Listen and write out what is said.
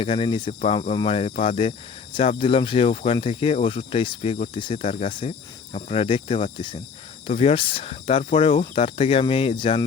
এখানে নিচে পা দিয়ে চাপ দিলাম, সে ওখান থেকে ওষুধটা স্প্রে করতেছে তার কাছে, আপনারা দেখতে পাচ্ছেন। তো ভিউয়ার্স, তারপরেও তার থেকে আমি।